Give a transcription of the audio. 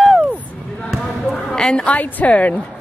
And I turn.